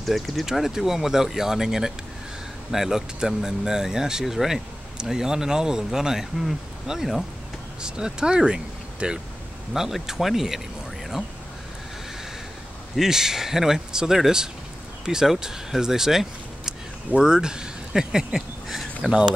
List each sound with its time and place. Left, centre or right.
0.0 s speech: centre
7.8 s speech: centre
9.8 s speech: centre
12.9 s speech: centre